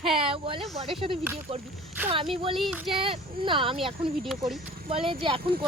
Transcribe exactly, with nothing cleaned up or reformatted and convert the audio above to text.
হ্যাঁ, বলে বরের সাথে ভিডিও করবি। তো আমি বলি যে না, আমি এখন ভিডিও করি। বলে যে এখন।